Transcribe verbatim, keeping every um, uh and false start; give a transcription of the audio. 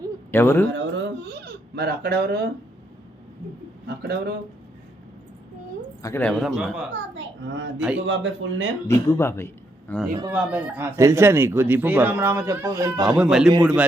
ఎవరు? మరి ఎవరు? మరి అక్కడెవరు? అక్కడెవరు? అక్కడ ఎవరమ్మా? ఆ, దీపు బాబాయ్ ఫుల్ నేమ్? దీపు బాబాయ్. ఆహా. దీపు బాబాయ్. ఆ, సరే. తెలుసా నీకు దీపు బాబాయ్? శ్రీరామ రామ చెప్పు, వెళ్ళిపో. బాబాయ్ మళ్ళీ మూడు.